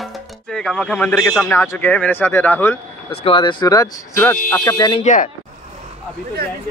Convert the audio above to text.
कामाख्या मंदिर के सामने आ चुके हैं, मेरे साथ है राहुल, उसके बाद है सूरज। सूरज, आज का प्लानिंग क्या है? अभी तो जाएंगे।